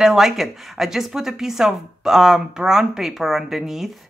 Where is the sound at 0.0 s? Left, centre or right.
Centre.